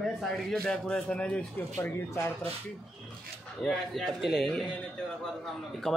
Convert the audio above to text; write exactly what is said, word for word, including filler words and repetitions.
Side की जो decoration है जो इसके ऊपर की चारों तरफ की, वो ये पत्ते लगेंगे। कमर।